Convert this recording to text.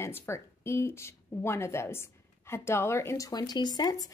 For each one of those. $1.20.